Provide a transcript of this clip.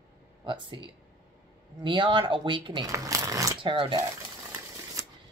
Let's see. Neon Awakening Tarot deck.